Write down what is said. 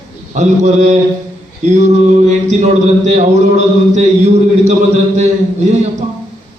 ಅಲ್ಲಿ ಕೊಲೆ, ಇವರು ಹೆಂಡ್ತಿ ನೋಡಿದ್ರಂತೆ, ಅವಳು ನೋಡೋದ್ರಂತೆ, ಇವ್ರು ಹಿಡ್ಕೊಂಬಂದ್ರಂತೆ, ಅಯ್ಯೋ ಯಪ್ಪ.